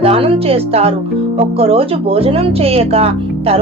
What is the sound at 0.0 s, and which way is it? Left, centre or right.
Speech, right.